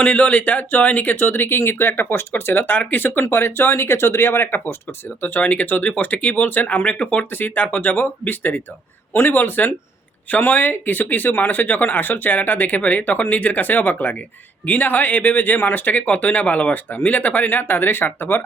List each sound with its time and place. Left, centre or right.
0.0 s speech: left
7.3 s speech: left